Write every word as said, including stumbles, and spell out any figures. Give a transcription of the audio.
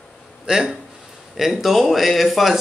né? Então, é fazer.